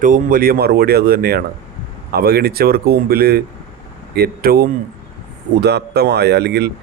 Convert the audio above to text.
ഏറ്റവും വലിയ മറുപടി അത് തന്നെയാണ്. അവഗണിച്ചവർക്ക് മുമ്പിൽ ഏറ്റവും ഉദാത്തമായ അല്ലെങ്കിൽ.